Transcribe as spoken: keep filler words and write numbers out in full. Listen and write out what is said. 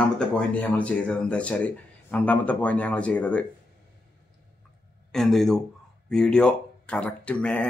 രണ്ടാമത്തെ പോയിന്റ് ഞങ്ങൾ ചെയ്തത് എന്താ വെച്ചാൽ, രണ്ടാമത്തെ പോയിന്റ് ഞങ്ങൾ ചെയ്തത് എന്ത് ചെയ്തു, video correct may.